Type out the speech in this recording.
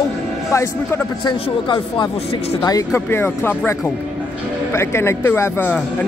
But we've got the potential to go 5 or 6 today. It could be a club record. But again, they do have a